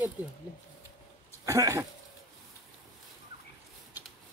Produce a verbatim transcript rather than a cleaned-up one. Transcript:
त्यो।